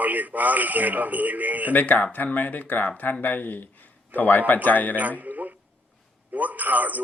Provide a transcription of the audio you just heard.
สีฟ้าเจอท่านเองเลย ท่านได้กราบท่านไหมได้กราบท่านได้ ถวายปัจจัยอะไรไหม หัวข่าวอยู่